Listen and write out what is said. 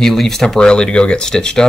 He leaves temporarily to go get stitched up.